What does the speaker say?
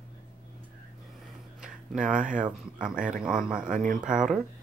Now I'm adding on my onion powder.